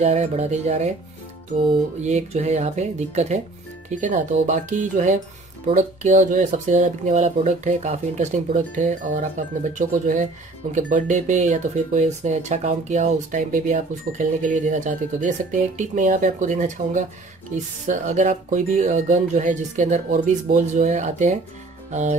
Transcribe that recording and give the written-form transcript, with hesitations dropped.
जा रहे हैं, बढ़ाते ही जा रहे हैं। तो ये एक जो है यहाँ पे दिक्कत है, ठीक है ना। तो बाकी जो है प्रोडक्ट का जो है सबसे ज़्यादा बिकने वाला प्रोडक्ट है, काफ़ी इंटरेस्टिंग प्रोडक्ट है और आप अपने बच्चों को जो है उनके बर्थडे पे या तो फिर कोई उसने अच्छा काम किया हो उस टाइम पे भी आप उसको खेलने के लिए देना चाहते हो तो दे सकते हैं। एक टिप मैं यहाँ पे आपको देना चाहूँगा कि इस अगर आप कोई भी गन जो है जिसके अंदर ऑर्बिस बॉल जो है आते हैं,